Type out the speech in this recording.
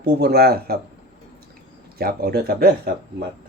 ปู่เพิ่นว่าครับ จับเอาเด้อครับเด้อครับมัก